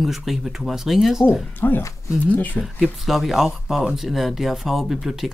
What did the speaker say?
Gespräch mit Thomas Ringes. Oh, ah ja, sehr schön. Gibt es, glaube ich, auch bei uns in der DAV-Bibliothek.